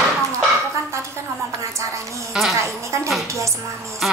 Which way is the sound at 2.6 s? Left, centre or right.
Right.